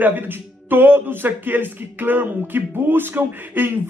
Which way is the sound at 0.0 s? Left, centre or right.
Right.